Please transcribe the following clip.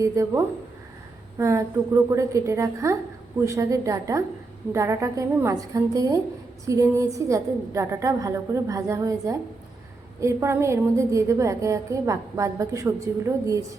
দিয়ে দেবো টুকরো করে কেটে রাখা পুঁইশাকের ডাঁটা। ডাঁটাটাকে আমি মাঝখান থেকে চিড়ে নিয়েছি যাতে ডাঁটাটা ভালো করে ভাজা হয়ে যায়। এরপর আমি এর মধ্যে দিয়ে দেবো একে একে বাদবাকি সবজিগুলো দিয়েছি।